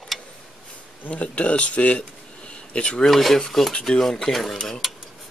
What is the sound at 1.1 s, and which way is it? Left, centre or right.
Speech, left.